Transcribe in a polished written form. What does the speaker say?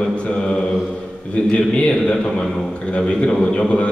Вот Вермеер, да, по-моему, когда выигрывал, у него было